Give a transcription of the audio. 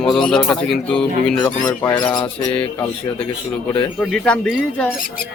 মদনদার কাছে কিন্তু বিভিন্ন রকমের পায়রা আছে, কালশিরা থেকে শুরু করে। তো রিটার্ন দিয়েছে।